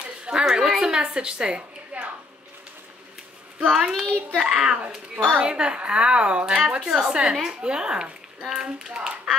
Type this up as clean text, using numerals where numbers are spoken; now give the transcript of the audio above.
All right, what's the message say? Barney the Owl. Barney the Owl. And what's the scent? It? Yeah.